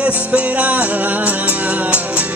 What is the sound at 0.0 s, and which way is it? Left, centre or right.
Music, right.